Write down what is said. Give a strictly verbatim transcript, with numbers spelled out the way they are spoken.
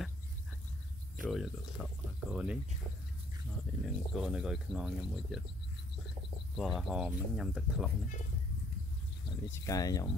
គោញ៉ាំទឹកថ្លុកគោនេះហើយនឹងគោនៅក្រោយខ្នងខ្ញុំមួយទៀតពណ៌ក្រហមហ្នឹងញ៉ាំទឹកថ្លុកនេះហើយនេះឆ្កែខ្ញុំ។